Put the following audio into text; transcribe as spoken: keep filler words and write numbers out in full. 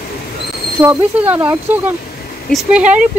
चौबीस हज़ार आठ सौ का। इसमें है।